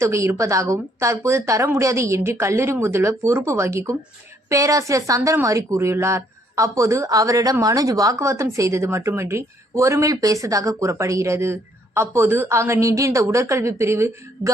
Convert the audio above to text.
தொகை இருப்பதாகவும் தற்போது தர முடியாது என்று கல்லூரி முதல்வர் பொறுப்பு வகிக்கும் பேராசிரியர் சந்தனமாரி கூறியுள்ளார். அப்போது அவரிடம் மனோஜ் வாக்குவாதம் செய்தது மட்டுமின்றி ஒருமையில் பேசதாக கூறப்படுகிறது. அப்போது அங்கு நின்றிருந்த உடற்கல்வி பிரிவு